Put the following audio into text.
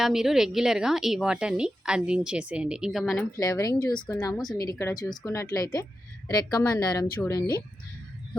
మీరు రెగ్యులర్గా ఈ వాటర్ని అందించేసేయండి. ఇంకా మనం ఫ్లేవరింగ్ చూసుకుందాము. సో మీరు ఇక్కడ చూసుకున్నట్లయితే రెక్క మందారం చూడండి.